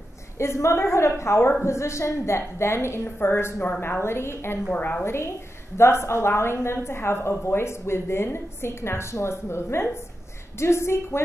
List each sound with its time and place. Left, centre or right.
0.4 s a woman's voice: left